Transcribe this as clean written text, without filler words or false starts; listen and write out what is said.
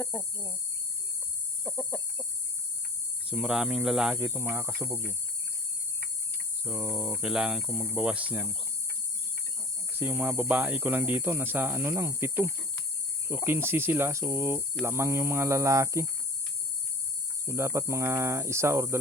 So maraming lalaki itong mga kasubog eh. So kailangan kong magbawas niyan. Kasi yung mga babae ko lang dito nasa ano lang, 7. So 15 sila. So lamang yung mga lalaki. So dapat mga isa or dalawa.